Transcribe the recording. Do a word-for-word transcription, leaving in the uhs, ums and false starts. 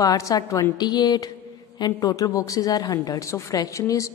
Parts are twenty-eight and total boxes are one hundred. So fraction is.